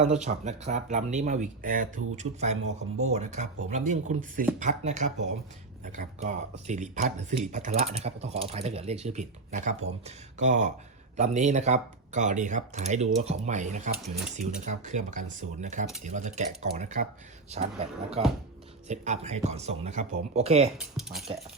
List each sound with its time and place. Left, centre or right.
0.0 s speech: right
20.7 s speech: centre